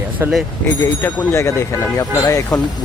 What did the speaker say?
আসলে এই যে এইটা কোন জায়গা দেখেন, আমি আপনারা এখন।